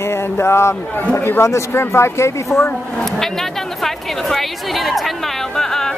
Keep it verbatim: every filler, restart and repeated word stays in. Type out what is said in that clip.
And um, have you run this Crim five K before? I've not done the five K before. I usually do the ten mile, but uh,